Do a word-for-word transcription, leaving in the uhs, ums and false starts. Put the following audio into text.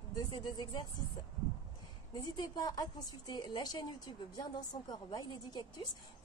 De ces deux exercices. N'hésitez pas à consulter la chaîne YouTube Bien dans son corps by Lady Cactus.